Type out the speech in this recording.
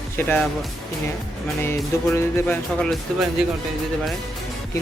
সেটা কিনে মানে দুপুরে দিতে পারেন, সকালে দিতে পারেন, যে কোনো টাইমে দিতে পারেন।